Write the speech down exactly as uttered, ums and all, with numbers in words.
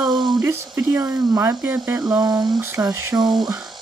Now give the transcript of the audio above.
So this video might be a bit long slash short.